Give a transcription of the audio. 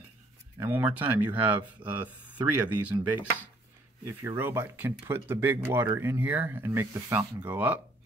And one more time, you have 3 of these in base. If your robot can put the big water in here and make the fountain go up.